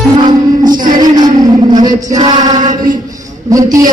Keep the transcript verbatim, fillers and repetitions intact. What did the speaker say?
शरणं गच्छामि. द्वितीय.